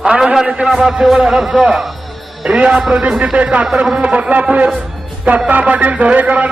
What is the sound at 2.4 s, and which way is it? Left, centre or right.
Speech, right.